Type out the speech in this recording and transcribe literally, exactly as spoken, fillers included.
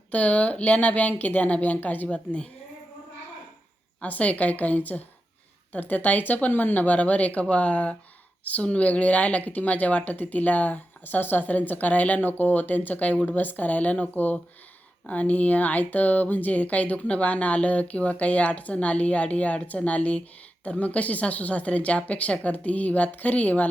तर लेना बँक आहे, देना बँक अजिबात नाही, असं आहे काही काहींचं. तर त्या ताईचं पण म्हणणं बरोबर आहे का बा, सून वेगळी राहायला किती मजा वाटते तिला, सासू सासऱ्यांचं करायला नको, त्यांचं काही उठबस करायला नको. आणि आयतं म्हणजे काही दुखणं बाणं आलं किंवा काही अडचण आली, आडी अडचण आली तर मग कशी सासू सासऱ्यांची अपेक्षा करते, ही बात खरी आहे मला.